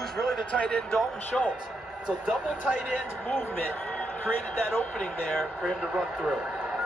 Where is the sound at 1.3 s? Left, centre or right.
Centre.